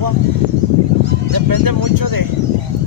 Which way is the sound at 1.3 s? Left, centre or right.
Right.